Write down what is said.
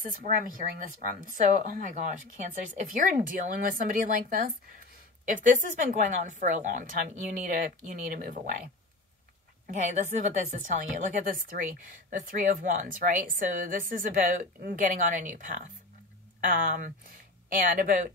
This is where I'm hearing this from. So, oh my gosh, Cancers, if you're dealing with somebody like this, if this has been going on for a long time, you need to move away. Okay, this is what this is telling you. Look at this three, the Three of Wands, right? So this is about getting on a new path, and about